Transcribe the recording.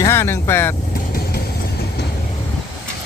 518